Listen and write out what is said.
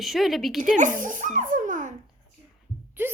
Şöyle bir gidemiyor musun? O zaman.